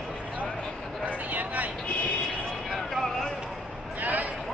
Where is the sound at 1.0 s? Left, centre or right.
Right.